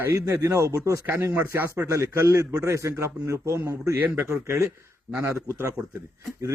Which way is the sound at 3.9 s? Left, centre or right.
Right.